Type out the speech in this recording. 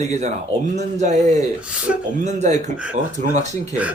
얘기잖아. 없는 자의 드로낙 신캐.